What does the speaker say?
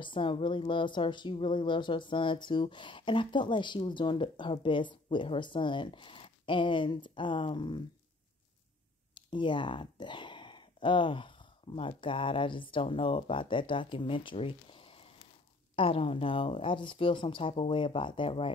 Son really loves her. She really loves her son too. And I felt like she was doing her best with her son. And yeah. Oh my God, I just don't know about that documentary. I don't know. I just feel some type of way about that right.